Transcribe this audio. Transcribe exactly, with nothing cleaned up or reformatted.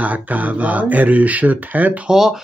Rákává erősödhet, ha